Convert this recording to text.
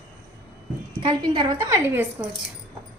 కలిపిన తర్వాత మళ్ళీ వేసుకోవచ్చు.